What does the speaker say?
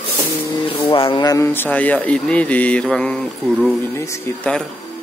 Ini ruangan saya ini di ruang guru ini sekitar.